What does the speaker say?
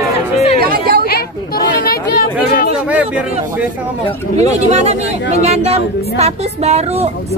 Jangan jauh ya. Turunin aja. Udah, biar biasa ngomong. Ini gimana nih menyandang status baru?